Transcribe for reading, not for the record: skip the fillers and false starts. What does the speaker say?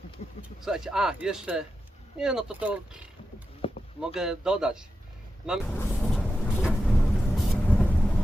Słuchajcie, a jeszcze, nie no to mogę dodać. Mam.